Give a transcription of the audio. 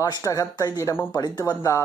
அஷ்டகத்தை தினமும் படித்து வந்தால்.